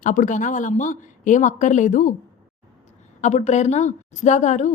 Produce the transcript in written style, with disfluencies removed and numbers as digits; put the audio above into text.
అప్పుడు ఘనా వాళ్ళమ్మ ఏం అక్కర్లేదు. అప్పుడు ప్రేరణ సుధా గారు.